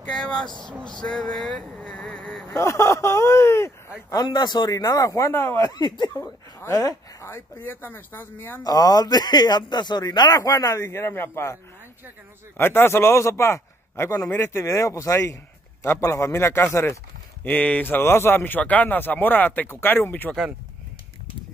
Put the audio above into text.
¿Qué va a suceder? Ay, andas orinada, Juana. Ay, ¿Eh? Ay, Prieta, me estás miando. Andas orinada, Juana, dijera mi papá. Ahí está, saludos, papá. Ahí cuando mire este video, pues ahí, está para la familia Cázares. Y saludos a Michoacán, a Zamora, a Tecucario, Michoacán.